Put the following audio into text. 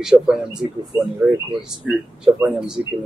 Nishafanya mziki Ufuoni Records, nishafanya mziki.